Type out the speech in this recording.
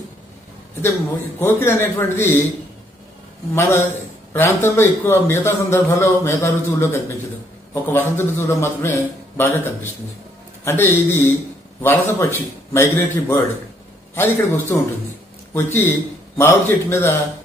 అయితే కోకిల అనేటువంటిది మన ప్రాంతంలో ఎక్కువ మిగతా సందర్భాల్లో మిగతా ఋతువుల్లో కనిపించదు, ఒక వసంత ఋతువులో మాత్రమే బాగా కనిపిస్తుంది. అంటే ఇది వలస పక్షి, మైగ్రేటరీ బర్డ్. అది ఇక్కడికి వస్తూ ఉంటుంది. వచ్చి మామిడి చెట్టు మీద